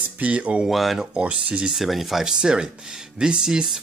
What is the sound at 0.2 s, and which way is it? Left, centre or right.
Speech, right.